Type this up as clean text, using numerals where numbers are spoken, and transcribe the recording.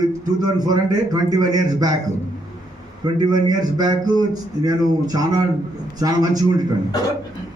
2004 అంటే 21 years back. 21 years back నేను చాలా చాలా మంచిగా ఉండేటోడిని.